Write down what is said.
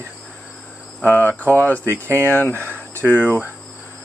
Caused the can to